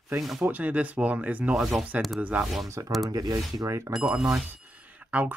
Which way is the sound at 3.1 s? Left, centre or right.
Right.